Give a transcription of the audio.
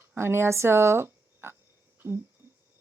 आणि असं.